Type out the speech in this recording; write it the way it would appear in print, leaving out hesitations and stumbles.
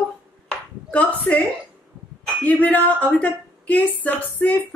कब से ये मेरा अभी तक के सबसे।